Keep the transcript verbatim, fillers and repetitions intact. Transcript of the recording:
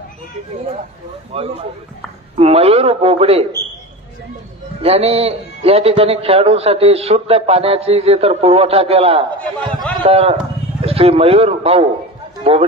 मयूर बोबडे यांनी या ठिकाणी खेळाडूंसाठी शुद्ध पाण्याची जे तर पुरवठा केला, तर श्री मयूर भाऊ बोबडे.